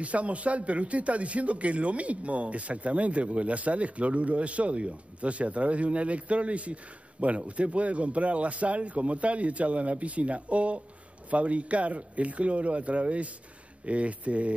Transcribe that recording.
Utilizamos sal, pero usted está diciendo que es lo mismo. Exactamente, porque la sal es cloruro de sodio. Entonces, a través de una electrólisis, bueno, usted puede comprar la sal como tal y echarla en la piscina o fabricar el cloro a través